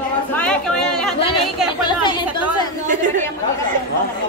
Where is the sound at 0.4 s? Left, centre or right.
Centre.